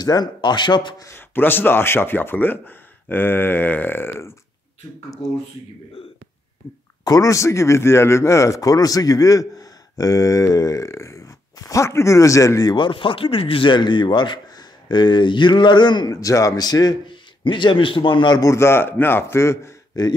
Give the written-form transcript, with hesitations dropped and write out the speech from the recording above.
Ahşap, burası da ahşap yapılı. Tıpkı Konursu gibi. Konursu gibi diyelim, evet, Konursu gibi farklı bir özelliği var, farklı bir güzelliği var. Yılların Camisi, nice Müslümanlar burada ne yaptı?